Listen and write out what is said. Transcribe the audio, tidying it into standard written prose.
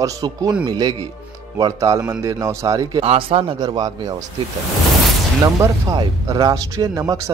और सुकून मिलेगी। वड़ताल मंदिर नवसारी के आशा नगरवाद में अवस्थित है। नंबर 5, राष्ट्रीय नमक।